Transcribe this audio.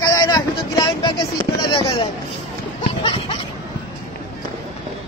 যায় না, শুধু গ্রামীণ ব্যাংকের চিহ্নটা দেখা যায়।